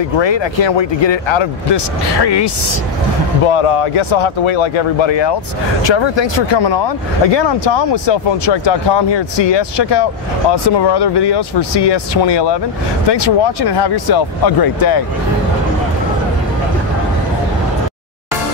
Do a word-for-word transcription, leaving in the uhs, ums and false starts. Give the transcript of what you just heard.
Great. I can't wait to get it out of this case, but uh, I guess I'll have to wait like everybody else. Trevor, thanks for coming on. Again, I'm Tom with cell phone trek dot com here at C E S. Check out uh, some of our other videos for C E S twenty eleven. Thanks for watching and have yourself a great day.